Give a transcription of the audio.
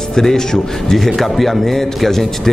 Trecho de recapeamento que a gente tem.